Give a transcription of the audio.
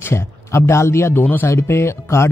6। अब डाल दिया दोनों साइड पे कार्ड।